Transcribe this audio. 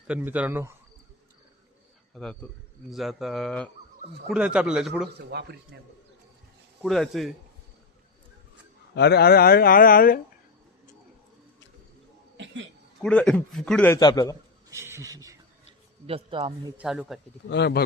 तर मित्रांनो, आता तो जाता कुठं जायचं आपल्याला याच्या पुढं? कुठं जायचंय? अरे अरे अरे अरे अरे, कुठं जायचं आपल्याला? दोस्तों, हम हे चालू करके दिखा.